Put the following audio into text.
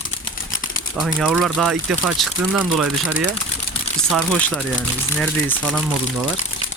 Bakın yavrular daha ilk defa çıktığından dolayı dışarıya bir sarhoşlar yani. Biz neredeyiz falan modundalar.